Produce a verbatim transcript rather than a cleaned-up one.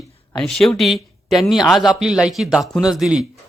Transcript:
आणि शेवटी त्यांनी आज आपली लायकी दाखवूनच दिली.